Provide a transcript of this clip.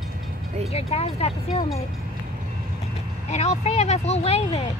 Your dad's got to film it. And all three of us will wave it.